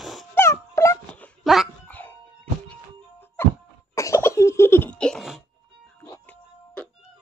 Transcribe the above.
Ma.